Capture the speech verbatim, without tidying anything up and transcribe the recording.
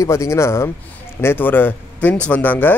பார்த்தீங்கன்னா நேற்று ஒரு ட்வின்ஸ் வந்தாங்க.